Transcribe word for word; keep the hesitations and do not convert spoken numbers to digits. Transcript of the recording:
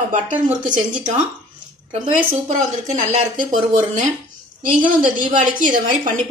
Butter முறுக்கு செஞ்சிட்டோம். ரொம்பவே சூப்பராக வந்திருக்கு, நல்லா இருக்குது பொறு பொறுன்னு. நீங்களும் இந்த தீபாவளிக்கு இதை மாதிரி பண்ணி.